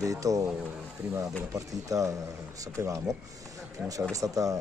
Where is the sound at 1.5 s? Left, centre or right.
Right.